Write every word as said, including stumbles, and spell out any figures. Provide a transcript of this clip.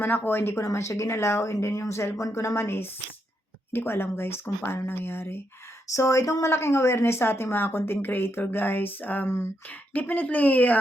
Ako, hindi ko naman siya ginalaw, and then yung cellphone ko naman is, hindi ko alam guys kung paano nangyari. So, itong malaking awareness sa ating mga content creator guys, um, definitely,